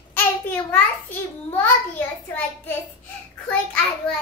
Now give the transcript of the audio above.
If you want to see more videos like this, click on.